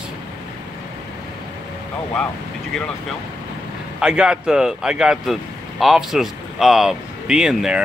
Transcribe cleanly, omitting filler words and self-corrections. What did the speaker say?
Oh wow! Did you get it on film? I got the officers being there.